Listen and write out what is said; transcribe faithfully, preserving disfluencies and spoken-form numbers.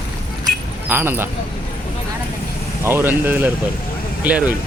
ஆனந்தா. அவர் எந்த இதில் இருப்பார்? பிள்ளையார் கோயில்.